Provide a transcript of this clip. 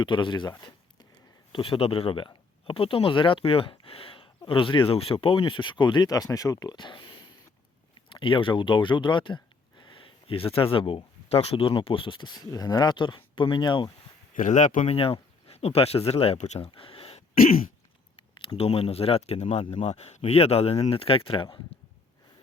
То розрізати. То все добре робив. А потім зарядку я розрізав все повністю, шукав дріт, аж знайшов тут. І я вже удовжив дроти і за це забув. Так що дурно пусто. Генератор поміняв, і реле поміняв. Ну, перше з реле я починав. Думаю, ну зарядки нема, нема. Ну є, але не така, як треба.